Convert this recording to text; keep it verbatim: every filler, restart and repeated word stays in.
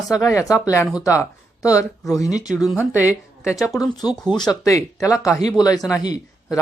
सगळा याचा प्लॅन होता. तर रोहिणी चिडून म्हणते, त्याच्याकडून चूक होऊ शकते, त्याला काही बोलायचं नाही.